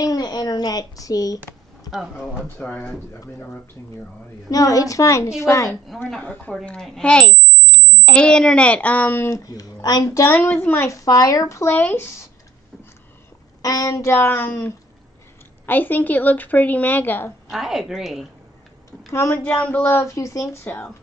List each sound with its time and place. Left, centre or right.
0.0 s speech: left
1.9 s a woman's voice: centre
2.6 s speech: centre
4.5 s speech: left
5.9 s a woman's voice: centre; by 9.3 s left
9.3 s speech: left
10.2 s a woman's voice: left
10.9 s speech: left
11.7 s a woman's voice: left
13.6 s a woman's voice: left
17.5 s a woman's voice: centre
19.1 s speech: left
19.4 s a woman's voice: centre; by 20.4 s left
20.7 s a woman's voice: left